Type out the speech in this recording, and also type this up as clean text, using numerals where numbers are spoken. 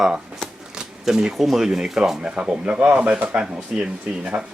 จะมีคู่มืออยู่ในกล่องนะครับผมแล้วก็ใบประกันของ CMG นะครับ